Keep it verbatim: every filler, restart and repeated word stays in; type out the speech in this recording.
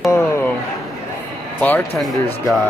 Oh, bartender's guide.